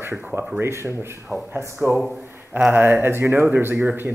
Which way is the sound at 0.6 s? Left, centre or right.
Right.